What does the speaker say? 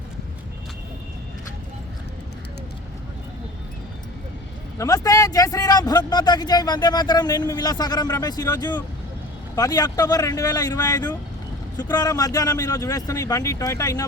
నమస్తే, జై శ్రీరామ్, భరత్ మాతాకి జై, వందే మాతరం. నేను మీ విలాసాగరం రమేష్. ఈరోజు 10 అక్టోబర్ 2025 శుక్రవారం మధ్యాహ్నం ఈరోజు వేస్తున్న ఈ బండి టొయోటా.